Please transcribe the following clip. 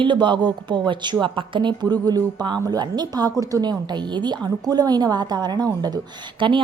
నీళ్ళు బాగోకపోవచ్చు, ఆ పక్కనే పురుగులు పాములు అన్నీ పాకురుతూనే ఉంటాయి. ఏది అనుకూలమైన వాతావరణం ఉండదు. కానీ.